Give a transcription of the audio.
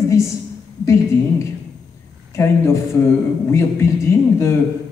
This building, kind of weird building, the